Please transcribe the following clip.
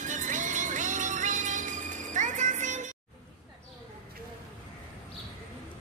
It's raining, raining, raining. Birds are singing.